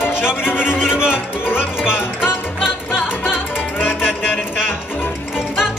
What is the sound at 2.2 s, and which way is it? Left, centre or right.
Music, centre.